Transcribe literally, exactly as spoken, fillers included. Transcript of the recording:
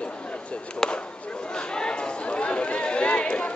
It's, it's close. It's close.